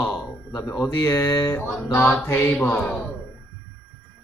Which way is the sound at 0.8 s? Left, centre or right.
Left.